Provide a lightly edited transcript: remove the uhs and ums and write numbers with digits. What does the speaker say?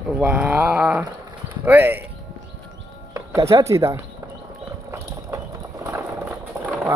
Wah. Weh. Gak jadi ta?